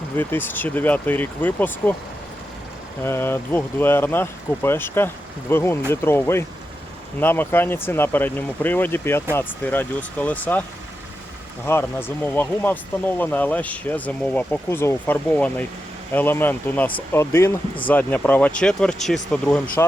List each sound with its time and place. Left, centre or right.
0.2 s speech: centre
3.0 s speech: centre
11.6 s speech: centre